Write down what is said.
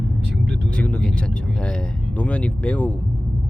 지금도 눈에 지금도 괜찮죠. 네, 노면이 매우.